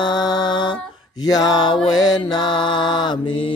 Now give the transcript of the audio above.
Yawe nami.